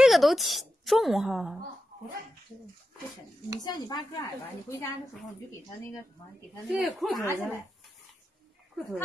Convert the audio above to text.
这个都重哈。不沉，不沉。你像你爸个矮吧，你回家的时候你就给他那个什么，给他那个拔起来。裤腿。